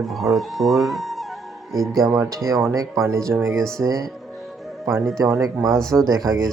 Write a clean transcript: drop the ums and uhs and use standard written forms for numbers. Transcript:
ভরতপুর ঈদগাহ মাঠে অনেক পানি জমে গেছে, পানিতে অনেক মাছও দেখা গেছে।